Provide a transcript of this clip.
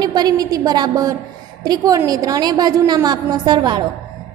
પરિમિતિ બરાબર ત્રિકોણની ત્રણેય બાજુના માપનો સરવાળો.